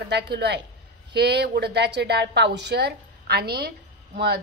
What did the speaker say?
अर्धा किलो आहे. हे उडदाची डाळ पावशर आणि.